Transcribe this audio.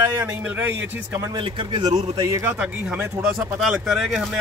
है या नहीं मिल रहा है, ये चीज कमेंट में लिख करके जरूर बताइएगा, ताकि हमें थोड़ा सा पता लगता रहे कि हमने।